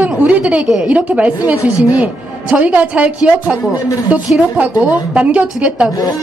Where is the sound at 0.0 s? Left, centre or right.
Right.